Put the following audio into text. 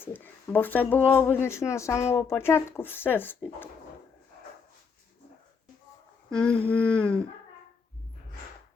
Бо все було визначено з самого початку Всесвіту. Угу.